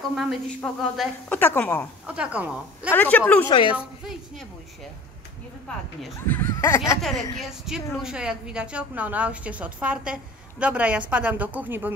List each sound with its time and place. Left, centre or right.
0.1 s a woman's voice: centre
2.0 s a woman's voice: centre
2.9 s a woman's voice: centre
3.4 s a woman's voice: left
6.2 s a woman's voice: centre
7.6 s a woman's voice: centre